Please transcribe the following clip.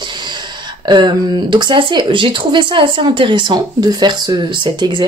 Donc j'ai trouvé ça assez intéressant de faire cet exercice.